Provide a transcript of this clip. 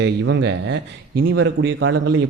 இவங்க இனி வரக்கூடிய காலங்களில்.